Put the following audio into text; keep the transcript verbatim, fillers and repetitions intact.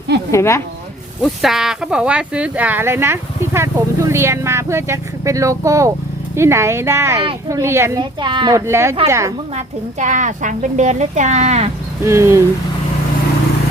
เห็นไหมอุตส่าห์เขาบอกว่าซื้ออ่าอะไรนะ ที่คาดผมทุเรียนมาเพื่อจะเป็นโลโก้ที่ไหนได้ ทุเรียน แล้วจ้า หมดแล้วจ้ะ ที่คาดผมเพิ่งมาถึงจ้า สั่งเป็นเดือนแล้วจ้า อืม